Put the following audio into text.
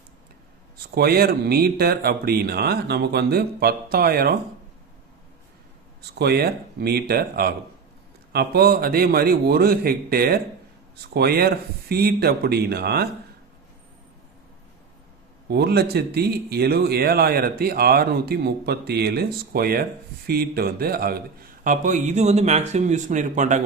Square metre அப்படின்னா நமக்கு வந்து 10,000 ஸ்கொயர் மீட்டர் ஆகும். அப்போது அதே மாதிரி ஒரு hectare square feet அப்படின்னா 1,07,637 ஸ்கொயர் ஃபீட் வந்து ஆகுது. அப்போ இது வந்து மேக்ஸிமம் யூஸ் பண்ணியிருக்க மாட்டாங்க.